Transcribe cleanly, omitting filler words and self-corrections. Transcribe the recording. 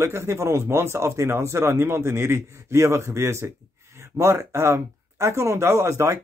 Gelukkig nie van ons mans af nie, dan sou daar niemand in hierdie lewe gewees het nie. Maar ek kan onthou as daai